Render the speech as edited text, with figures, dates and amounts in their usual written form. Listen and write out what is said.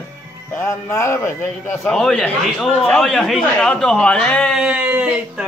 É nada, mas tem que dar só. Olha, olha, Reginaldo Rola. Eita.